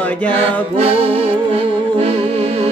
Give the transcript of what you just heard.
Uodegos.